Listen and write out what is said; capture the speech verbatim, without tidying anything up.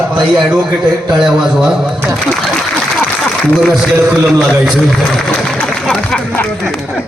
ताई ॲडव्होकेट आहे, टाळ्या वाजवा. उगा नसलेलं कलम लागायचं.